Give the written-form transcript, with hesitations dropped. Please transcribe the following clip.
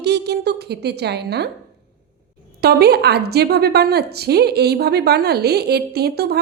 কিন্তু খেতে চায় না। তবে আজ যেভাবে বানাচ্ছি এইভাবে বানালে এর তেঁতো ভাব।